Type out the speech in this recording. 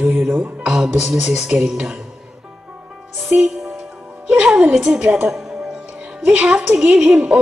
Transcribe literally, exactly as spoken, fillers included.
Do you know our business is getting dull? See, you have a little brother. We have to give him.